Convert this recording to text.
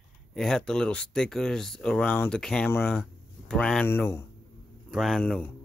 It had the little stickers around the camera. Brand new. Brand new.